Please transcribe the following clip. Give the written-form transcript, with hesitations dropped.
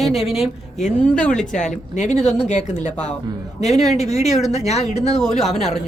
നെവിനെയും എന്ത് വിളിച്ചാലും നെവിൻ ഇതൊന്നും കേൾക്കുന്നില്ല പാവം. നെവിന് വേണ്ടി വീഡിയോ ഇടുന്ന ഞാൻ ഇടുന്നത് പോലും അവൻ അറിഞ്ഞു.